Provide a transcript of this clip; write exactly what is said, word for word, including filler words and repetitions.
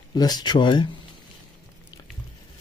Let's try.